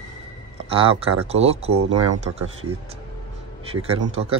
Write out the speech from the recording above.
Ah, o cara colocou, não é um toca-fita. Achei que era um toca.